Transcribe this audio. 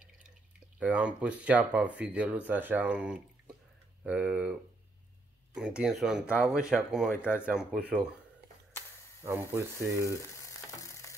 Am pus ceapa fideluță așa, am întins-o în tavă și acum uitați, am pus.